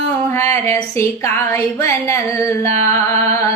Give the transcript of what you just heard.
ಹರಸಿ ಕಾಯುವನಲ್ಲ.